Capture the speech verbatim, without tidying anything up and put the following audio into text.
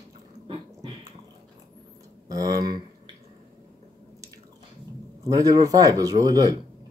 Um, I'm gonna give it a five. It was really good.